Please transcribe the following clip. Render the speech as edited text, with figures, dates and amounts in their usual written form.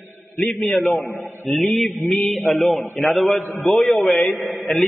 Leave me alone. Leave me alone. In other words, go your way and leave